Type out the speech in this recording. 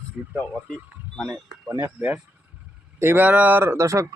স্পিডটা অতি মানে অনেক বেশ। এইবার দর্শক।